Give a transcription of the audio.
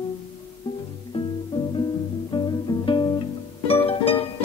(no speech)